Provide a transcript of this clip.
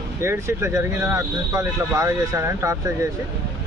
ఏడ్చి ఇట్లా జరిగిందని, ఆ ప్రిన్సిపాల్ ఇట్లా బాగా చేశాడని టార్చర్ చేసి.